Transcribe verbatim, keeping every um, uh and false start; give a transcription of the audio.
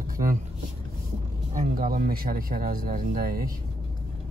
Bakının ən qalın meşəlik ərazilərindəyik.